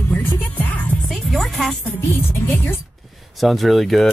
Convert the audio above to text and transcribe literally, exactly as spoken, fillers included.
Where'd you get that? Save your cash for the beach and get your Sounds really good.